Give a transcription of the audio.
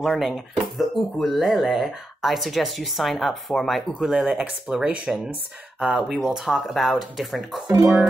Learning the ukulele, I suggest you sign up for my ukulele explorations. We will talk about different chords.